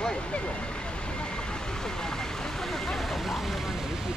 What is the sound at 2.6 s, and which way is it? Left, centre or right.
Vehicle, centre.